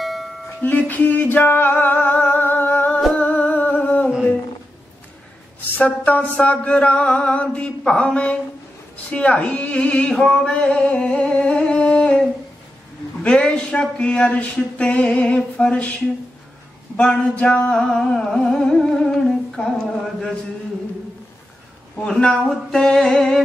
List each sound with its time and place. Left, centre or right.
0.0 s music: centre
0.6 s music: left
3.2 s humming: left
5.8 s music: centre
16.9 s music: centre
21.9 s music: centre